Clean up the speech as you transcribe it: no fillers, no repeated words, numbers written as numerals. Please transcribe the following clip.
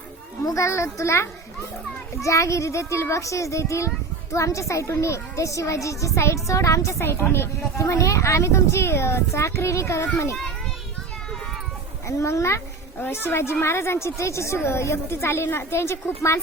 मुघल तुला जहागिरी देतील, बक्षीस देतील, तू आमच्या साईटून ये, ते शिवाजीची साईड सोड, आमच्या साईटून ये. ते म्हणे आम्ही तुमची चाकरी नाही करत म्हणे. आणि मग ना शिवाजी महाराजांची त्याची युक्ती चाली ना, त्यांची खूप मान.